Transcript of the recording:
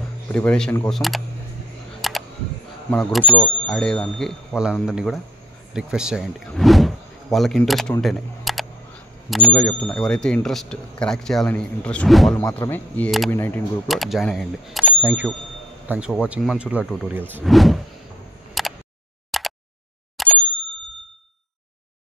Preparation కోసం మన గ్రూప్లో యాడ్ అయ్యేదానికి వాళ్ళందరినీ కూడా రిక్వెస్ట్ చేయండి. వాళ్ళకి ఇంట్రెస్ట్ ఉంటేనే, ముందుగా చెప్తున్నా, ఎవరైతే ఇంట్రెస్ట్ క్రాక్ చేయాలని ఇంట్రెస్ట్ ఉన్న వాళ్ళు మాత్రమే ఈ AB19 గ్రూప్లో జాయిన్ అయ్యండి. Thank you. Thanks for watching Mansurla tutorials.